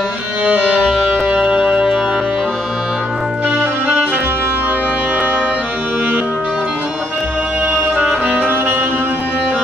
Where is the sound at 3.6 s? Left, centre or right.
Right.